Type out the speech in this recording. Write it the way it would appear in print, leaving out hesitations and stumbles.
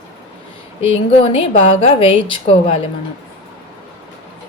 ఈ ఇంగువని బాగా వేయించుకోవాలి మనం.